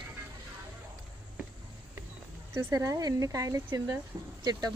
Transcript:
చూసారా ఎన్ని కాయలు ఇచ్చిందో చెట్టు.